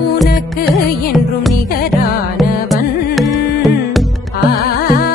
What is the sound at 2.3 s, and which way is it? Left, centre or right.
Music, centre.